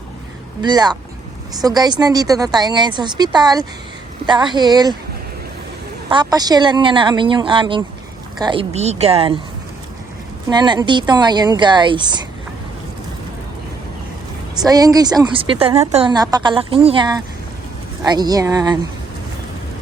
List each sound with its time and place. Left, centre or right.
0.6 s a woman's voice: centre
6.1 s a woman's voice: centre
10.5 s a woman's voice: centre
14.6 s a woman's voice: centre